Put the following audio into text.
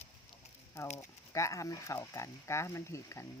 เอากะให้มันเข้ากัน กะให้มันถืกกัน